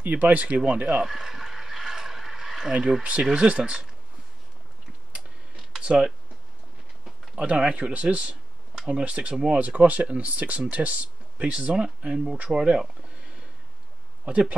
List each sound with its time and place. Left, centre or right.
0.0 s speech: right
1.0 s a sound: centre
3.2 s speech: centre
5.8 s speech: centre
7.3 s speech: right
8.7 s a sound: centre
9.0 s speech: right